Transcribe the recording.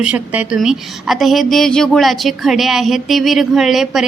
शकताय तुम्ही. आता हे जे गुळाचे खडे आहेत ते विरघळलेपर्यंत.